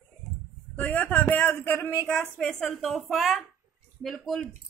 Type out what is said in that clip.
तो यो था बे आज गर्मी का स्पेशल तोहफा, बिल्कुल।